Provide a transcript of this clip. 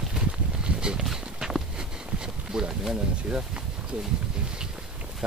Buraco, dengan necesidad. Sí.